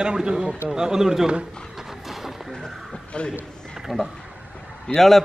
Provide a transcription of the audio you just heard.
പിടിച്ചു നോക്കൂ, ഒന്ന് പിടിച്ചു നോക്കൂ. കണ്ടോ, ഇയാളെ.